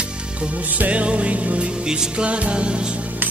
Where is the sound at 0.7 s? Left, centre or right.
Right.